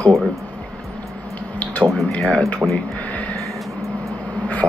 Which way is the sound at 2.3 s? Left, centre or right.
Left.